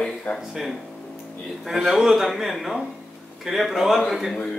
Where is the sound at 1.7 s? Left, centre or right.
Centre.